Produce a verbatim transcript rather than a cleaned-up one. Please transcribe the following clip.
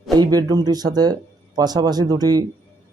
এই বেডরুমটির সাথে পাশাপাশি দুটি।